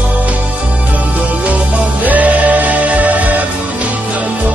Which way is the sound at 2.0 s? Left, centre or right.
Right.